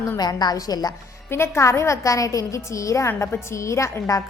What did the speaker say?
വേണ്ട ആവശ്യമില്ല. പിന്നെ കറി വെക്കാനായിട്ട് എനിക്ക് ചീര കണ്ടപ്പോൾ ചീര ഉണ്ടാക്കാൻ.